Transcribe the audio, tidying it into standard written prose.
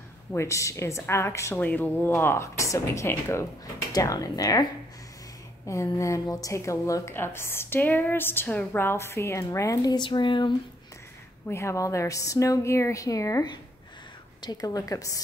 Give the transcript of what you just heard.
which is actually locked, so we can't go down in there. And then we'll take a look upstairs to Ralfi and Randy's room. We have all their snow gear here. Take a look upstairs.